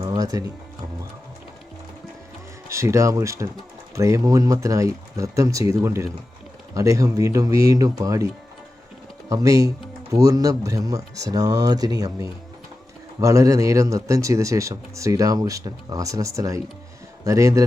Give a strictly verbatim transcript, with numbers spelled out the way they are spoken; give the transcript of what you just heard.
സനാതനി അമ്മ. ശ്രീരാമകൃഷ്ണൻ പ്രേമോന്മത്തനായി നൃത്തം ചെയ്തുകൊണ്ടിരുന്നു. അദ്ദേഹം വീണ്ടും വീണ്ടും പാടി, അമ്മേ, പൂർണ്ണ ബ്രഹ്മ സനാതനി അമ്മേ. വളരെ നേരം നൃത്തം ചെയ്ത ശേഷം ശ്രീരാമകൃഷ്ണൻ ആസനസ്ഥനായി. നരേന്ദ്രൻ.